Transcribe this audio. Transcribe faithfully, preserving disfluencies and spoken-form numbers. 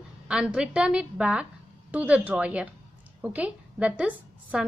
And return it back to the drawer. Okay, that is.